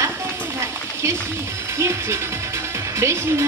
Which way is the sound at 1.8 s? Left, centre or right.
Right.